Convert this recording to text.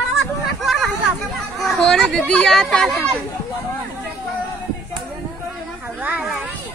फोड़ दिया था।